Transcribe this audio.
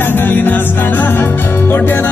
घालिनासतना.